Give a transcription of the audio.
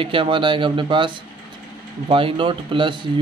क्या मान आएगा अपने पास, y naught plus.